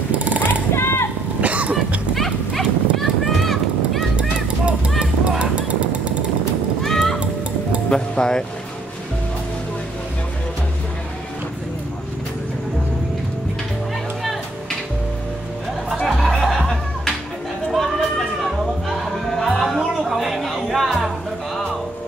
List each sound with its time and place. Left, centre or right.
0.2 s a sound: right
0.7 s a sound: left
1.4 s music: right
2.1 s clip-clop: centre
4.2 s a sound: right
5.4 s music: right
6.8 s music: centre
8.2 s speech: centre
15.9 s music: centre